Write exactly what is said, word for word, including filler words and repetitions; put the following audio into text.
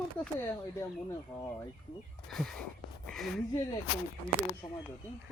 আমার কাছে এটা মনে হয় একটু নিজের একটু নিজের সময় দাও তুমি।